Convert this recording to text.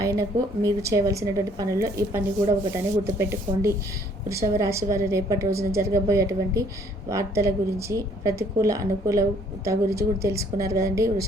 ఆయనకు మీరు చేయవలసినటువంటి పనుల్లో ఈ పని కూడా ఒకటని గుర్తుపెట్టుకోండి. వృషభ రాశి వారి రేపటి రోజున జరగబోయేటువంటి వార్తల గురించి, ప్రతికూల అనుకూలత గురించి కూడా తెలుసుకున్నారు కదండి.